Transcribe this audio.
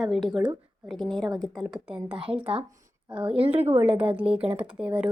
ವೀಡಿಯೋಗಳು ಅವರಿಗೆ ನೇರವಾಗಿ ತಲುಪುತ್ತೆ ಅಂತ ಹೇಳ್ತಾ, ಎಲ್ರಿಗೂ ಒಳ್ಳೆಯದಾಗಲಿ. ಗಣಪತಿ ದೇವರು.